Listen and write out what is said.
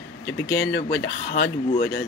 To begin with the hardwood.